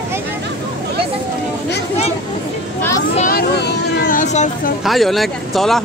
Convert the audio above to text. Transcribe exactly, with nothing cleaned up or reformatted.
Ayo naik colah.